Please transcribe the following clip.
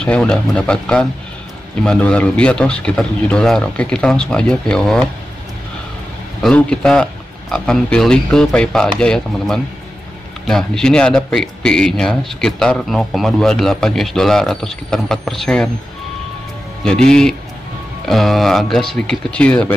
Saya udah mendapatkan 5 dolar lebih atau sekitar 7 dolar. Oke, kita langsung aja payout. Lalu kita akan pilih ke PayPal aja ya teman-teman. Nah, di sini ada PI-nya sekitar 0,28 US dollar atau sekitar 4%. Jadi agak sedikit kecil.